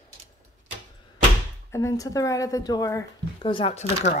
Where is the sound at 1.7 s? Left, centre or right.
Centre.